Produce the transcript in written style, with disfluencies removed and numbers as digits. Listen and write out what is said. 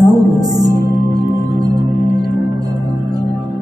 Saulus.